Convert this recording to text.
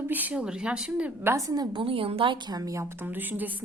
Bir şey olur. Yani şimdi ben sana bunu yanındayken mi yaptım düşüncesine.